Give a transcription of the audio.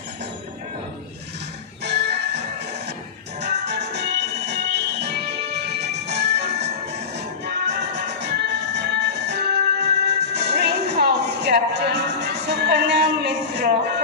Greenhouse Captain Sukanya Mitra.